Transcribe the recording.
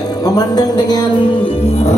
Memandang dengan.